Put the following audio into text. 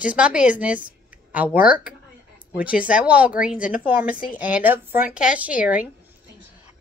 Is my business. I work, which is at Walgreens in the pharmacy and up front cashiering.